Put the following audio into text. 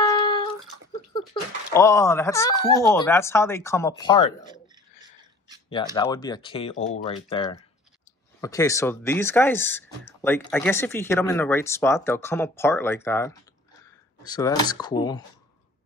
Oh, that's cool. That's how they come apart. Yeah, that would be a KO right there. Okay, so these guys, like, I guess if you hit them in the right spot, they'll come apart like that. So that's cool.